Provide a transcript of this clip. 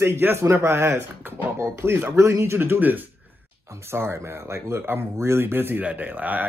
Say yes whenever I ask. Come on, bro, please. I really need you to do this. I'm sorry, man. Like, look, I'm really busy that day. Like, I